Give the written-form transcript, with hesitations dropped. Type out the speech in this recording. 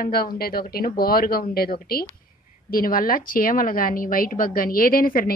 ఉండేది ఒకటి, బారుగా ఉండేది ఒకటి. దీనివల్ల చీమలు కానీ వైట్ బగ్ కానీ ఏదైనా సరే.